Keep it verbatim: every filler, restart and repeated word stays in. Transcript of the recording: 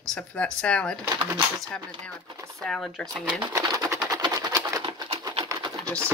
Except for that salad. I'm just having it now. I put the salad dressing in. I just